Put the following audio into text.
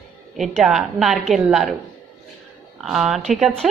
এটা নারকেল লাড়ু। ঠিক আছে।